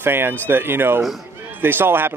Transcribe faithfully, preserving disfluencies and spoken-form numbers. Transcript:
Fans that, you know, they saw what happened.